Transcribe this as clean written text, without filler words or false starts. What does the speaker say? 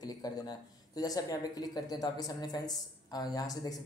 Click कर देना है। तो जैसे आप यहाँ पे क्लिक करते हैं तो आपके सामने फ्रेंड्स यहाँ से देख सकते।